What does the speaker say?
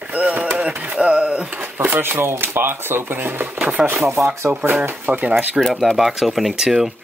Professional box opening. Professional box opener. Fucking, I screwed up that box opening too.